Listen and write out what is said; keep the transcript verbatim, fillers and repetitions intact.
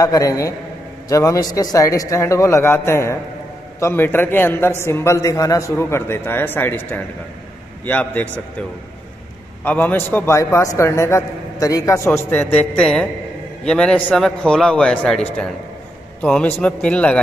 क्या करेंगे, जब हम इसके साइड स्टैंड को लगाते हैं तो मीटर के अंदर सिंबल दिखाना शुरू कर देता है साइड स्टैंड का, ये आप देख सकते हो। अब हम इसको बाईपास करने का तरीका सोचते हैं, देखते हैं। ये मैंने इस समय खोला हुआ है साइड स्टैंड, तो हम इसमें पिन लगाए।